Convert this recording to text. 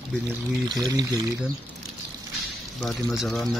بنرويه تاني جيدا بعد ما زرعنا.